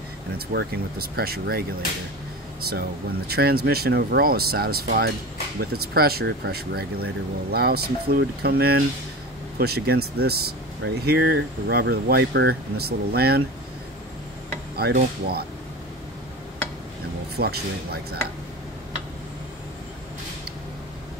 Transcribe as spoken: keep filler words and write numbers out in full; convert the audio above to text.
And it's working with this pressure regulator. So when the transmission overall is satisfied with its pressure, the pressure regulator will allow some fluid to come in, push against this right here, the rubber, the wiper, and this little land, idle, watt. And will fluctuate like that.